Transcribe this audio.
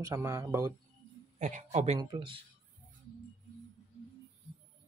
Sama baut obeng plus.